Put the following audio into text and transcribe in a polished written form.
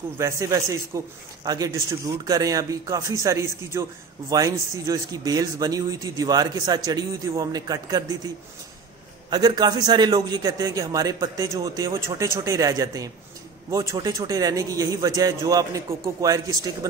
वैसे वैसे इसको आगे डिस्ट्रीब्यूट कर रहे हैं। अभी काफ़ी सारी इसकी जो वाइन्स थी, जो इसकी बेल्स बनी हुई थी, दीवार के साथ चढ़ी हुई थी, वो हमने कट कर दी थी। अगर काफ़ी सारे लोग ये कहते हैं कि हमारे पत्ते जो होते हैं वो छोटे छोटे रह जाते हैं, वो छोटे छोटे रहने की यही वजह है जो आपने कोको क्वायर की स्टिक।